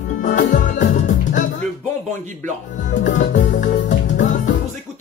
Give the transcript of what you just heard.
Le bon Bangui blanc. Nous écoutons.